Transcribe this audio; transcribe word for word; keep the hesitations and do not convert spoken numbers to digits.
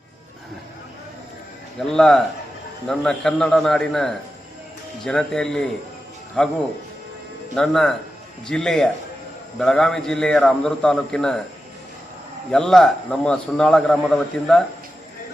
ಎಲ್ಲ ನನ್ನ ಕನ್ನಡ ನಾಡಿನ ಜನತೆಯಲ್ಲಿ ಹಾಗೂ ನನ್ನ ಜಿಲ್ಲೆಯ ಬೆಳಗಾವಿ ಜಿಲ್ಲೆಯ ರಾಮದುರ್ಗ ತಾಲೂಕಿನ ಎಲ್ಲ ನಮ್ಮ ಸುನ್ನಾಳ ಗ್ರಾಮದ ವತಿಯಿಂದ.